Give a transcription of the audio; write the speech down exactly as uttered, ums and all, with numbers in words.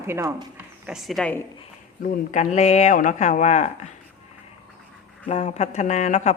พี่น้องก็สิได้ ลุ้นกันแล้วเนาะค่ะว่า ลาวพัฒนาเนาะค่ะ